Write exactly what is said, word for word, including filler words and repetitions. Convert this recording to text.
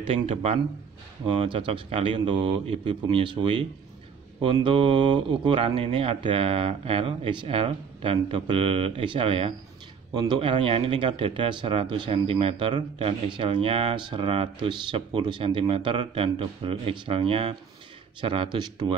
Fitting depan, oh, cocok sekali untuk ibu-ibu menyusui. Untuk ukuran ini ada L, X L, dan double X L ya. Untuk L-nya ini lingkar dada seratus sentimeter dan X L-nya seratus sepuluh sentimeter dan double X L-nya seratus dua.